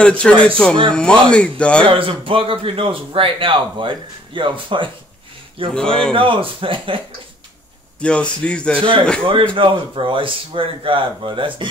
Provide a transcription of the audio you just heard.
To turn you into a mummy, dog. Yo, there's a bug up your nose right now, bud. Yo, bud. Yo, blow your nose, man. Yo, sneeze that shit. Blow your nose, bro. I swear to God, bro. That's